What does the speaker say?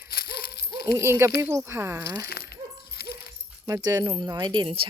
อุงอิงกับพี่ภูผา มาเจอหนุ่มน้อยเด่นชัย